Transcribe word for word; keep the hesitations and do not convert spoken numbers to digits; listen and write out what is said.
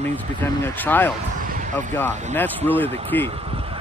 Means becoming a child of God, and that's really the key.